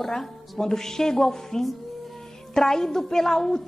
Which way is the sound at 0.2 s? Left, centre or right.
Centre.